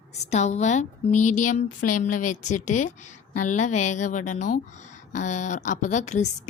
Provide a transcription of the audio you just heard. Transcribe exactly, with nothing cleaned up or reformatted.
ஸ்டவ்வை மீடியம் ஃப்ளேமில் வச்சுட்டு நல்லா வேக விடணும். அப்போ தான் கிறிஸ்பி.